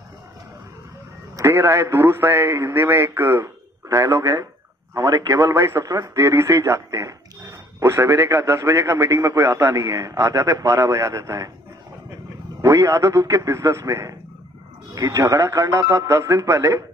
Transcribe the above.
देर आए दुरुस्त आए, हिंदी में एक डायलॉग है। हमारे केवल भाई सबसे देरी से ही जागते हैं। वो सवेरे का 10 बजे का मीटिंग में कोई आता नहीं है, आते आते 12 बजे आ जाता है। वही आदत उनके बिजनेस में है कि झगड़ा करना था 10 दिन पहले।